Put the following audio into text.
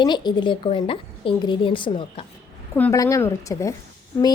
ഇനി ഇതിലേക്ക് വേണ്ട ഇൻഗ്രീഡിയൻസ് നോക്കാം. കുമ്പളങ്ങ മുറിച്ചത്,